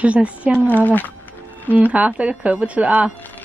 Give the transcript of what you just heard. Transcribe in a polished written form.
吃的香啊，老板。好，这个壳不吃啊。